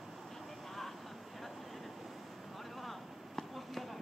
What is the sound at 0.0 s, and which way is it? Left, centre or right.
Vehicle, centre.